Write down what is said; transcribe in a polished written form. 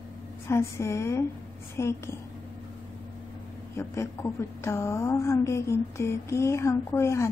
사슬 3개, 옆에 코부터 한길긴뜨기 한 코에.